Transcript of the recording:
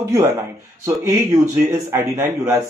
Guanine. So AUG is adenine, uracil.